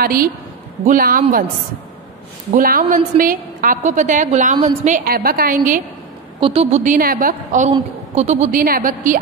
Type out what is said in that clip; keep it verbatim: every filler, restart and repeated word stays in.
हमारी गुलाम वंश। गुलाम वंश में आपको पता है, गुलाम वंश में ऐबक आएंगे, कुतुबुद्दीन ऐबक, और उन कुतुबुद्दीन ऐबक की।